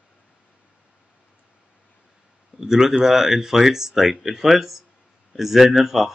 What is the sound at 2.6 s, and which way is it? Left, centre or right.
Speech, centre.